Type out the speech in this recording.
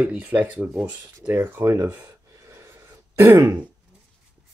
Slightly flexible, but they're kind of.